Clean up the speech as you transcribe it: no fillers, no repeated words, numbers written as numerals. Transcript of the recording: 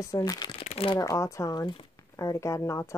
This one, another Auton. I already got an Auton.